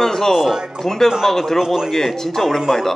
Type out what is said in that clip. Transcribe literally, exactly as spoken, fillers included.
하면서 boom bap 음악을 들어보는 게 진짜 오랜만이다.